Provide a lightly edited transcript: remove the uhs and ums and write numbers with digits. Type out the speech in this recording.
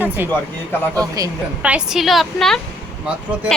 ছিল আর কি এই কালারটা। ওকে, প্রাইস ছিল আপনার মাত্র।